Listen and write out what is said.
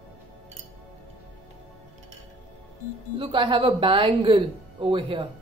Look, I have a bangle over here.